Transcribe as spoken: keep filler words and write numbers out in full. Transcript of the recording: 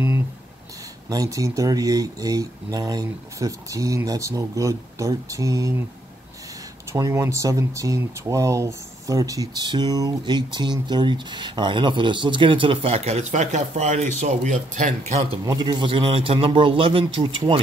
nineteen, thirty-eight, eight, nine, fifteen. That's no good. thirteen, twenty-one, seventeen, twelve, thirty-two, eighteen, thirty. All right, enough of this. Let's get into the Fat Cat. It's Fat Cat Friday, so we have ten. Count them. one, two, three, four, five, six, seven, eight, nine, ten. Number eleven through twenty.